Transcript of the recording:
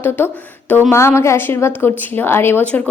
তো মা আমাকে আশীর্বাদ করছিল। আর এবছর।